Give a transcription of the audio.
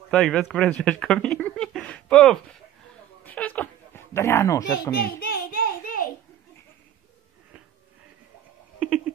Stai, vezi că vrei să joci cu mine. Puf! Joci cu... Darianu, joci cu mine. Dei, dei, dei, dei.